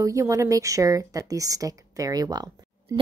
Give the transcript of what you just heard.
You want to make sure that these stick very well.